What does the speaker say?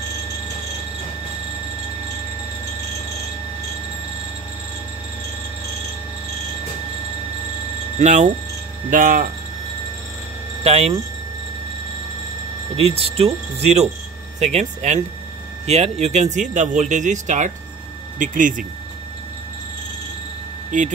Now the time reached to 0 seconds, and here you can see the voltage is start decreasing. It